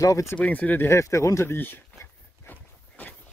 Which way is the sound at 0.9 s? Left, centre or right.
Left.